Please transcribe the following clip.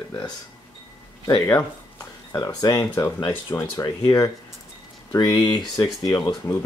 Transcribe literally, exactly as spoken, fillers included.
This. There you go. As I was saying, so nice joints right here. three sixty almost movement.